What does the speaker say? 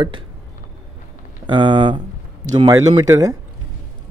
But जो milometer है।